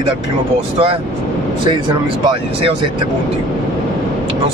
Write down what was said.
Dal primo posto, se non mi sbaglio, 6 o 7 punti. Non